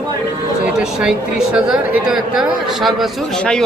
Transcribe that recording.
আচ্ছা, এটা 37,000। এটাও একটা ষাঁড় বাছুর।